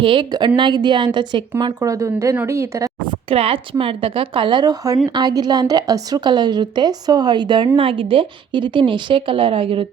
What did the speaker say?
ಹೇಗೆ ಹಣ್ಣಾಗಿದೆಯಾ ಅಂತ ಚೆಕ್ ಮಾಡ್ಕೊಳ್ಳೋದು ಅಂದರೆ ನೋಡಿ, ಈ ಥರ ಸ್ಕ್ರ್ಯಾಚ್ ಮಾಡಿದಾಗ ಕಲರು ಹಣ್ಣು ಆಗಿಲ್ಲ ಅಂದರೆ ಹಸಿರು ಕಲರ್ ಇರುತ್ತೆ. ಸೊ ಇದು ಹಣ್ಣಾಗಿದೆ, ಈ ರೀತಿ ನೆಶೆ ಕಲರ್ ಆಗಿರುತ್ತೆ.